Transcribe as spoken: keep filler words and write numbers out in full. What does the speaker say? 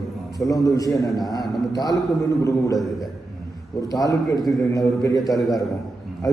சொல்ல வந்த விஷயம் என்னென்னா, நம்ம தாலுக்கு ஒன்றுன்னு கொடுக்கக்கூடாது. இதை ஒரு தாலுக்கு எடுத்துக்கிட்டீங்களா, ஒரு பெரிய தாலுக்கா இருக்கும். அது.